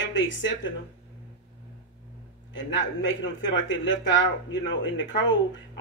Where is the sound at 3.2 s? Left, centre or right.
Left.